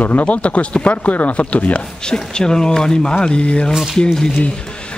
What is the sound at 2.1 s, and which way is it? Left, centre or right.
Speech, centre.